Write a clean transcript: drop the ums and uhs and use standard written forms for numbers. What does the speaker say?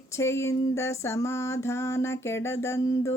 ಇಚ್ಛೆಯಿಂದ ಸಮಾಧಾನ ಕೆಡದಂದು.